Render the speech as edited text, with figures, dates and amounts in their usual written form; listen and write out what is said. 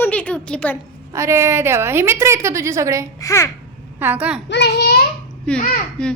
मुंडी तुटली पण. अरे देवा, हे मित्र आहेत का तुझे सगळे? हा. हा का? मला हे. हम्म.